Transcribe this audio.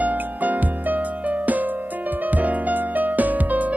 (no speech)